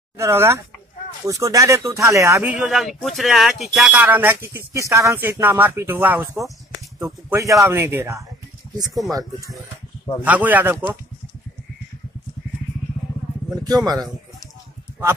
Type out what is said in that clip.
दरोगा उसको डायरेक्ट उठा ले। अभी जो जब पूछ रहे हैं कि क्या कारण है, कि किस कारण से इतना मारपीट हुआ उसको, तो कोई जवाब नहीं दे रहा है। किसको मारपीट हुआ? फागू यादव को। मैंने क्यों मारा उनको? आप।